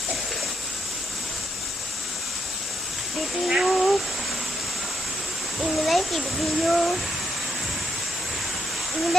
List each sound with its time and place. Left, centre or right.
3.3 s speech: centre
5.5 s a child's voice: centre